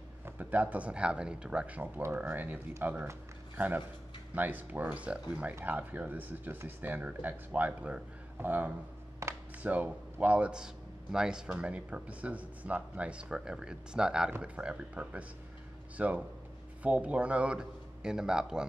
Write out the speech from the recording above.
But that doesn't have any directional blur or any of the other kind of nice blurs that we might have here. This is just a standard XY blur. So while it's nice for many purposes, it's not nice for every, it's not adequate for every purpose. So full blur node in the map blend.